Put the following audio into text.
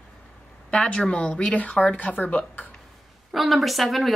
Badgermole, read a hardcover book. Rule number 7, we